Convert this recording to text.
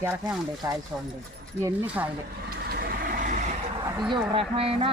గెలకే ఉండే కాయలు చూడండి, ఇవన్నీ కాయలే. ఇది ఒక రకమైన.